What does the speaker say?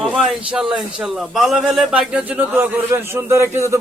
মামা ইনশাল্লাহ ইনশাল্লাহ ভালো ফেলে বাইকটার জন্য দোয়া করবেন, সুন্দর একটি।